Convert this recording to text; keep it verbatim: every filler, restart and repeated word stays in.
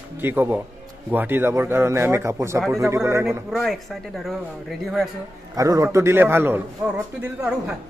কি ক'ব, গুৱাহাটী যাবৰ কাৰণে আমি কাপোৰ চাপোৰ ধুই দিব লাগিব ন? পুৰা এক্সাইটেড আৰু ৰেডি হৈ আছো। আৰু ৰ'দটো দিলে ভাল হ'ল। অঁ, ৰ'দটো দিলেতো আৰু ভাল।